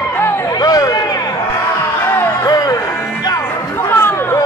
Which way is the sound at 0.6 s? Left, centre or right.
Left.